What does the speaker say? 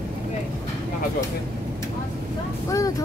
다 가져왔대. 우리도.